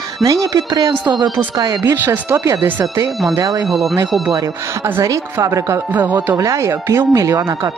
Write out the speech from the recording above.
Нині підприємство випускає більше 150 моделей головних уборів, а за рік фабрика виготовляє півмільйона.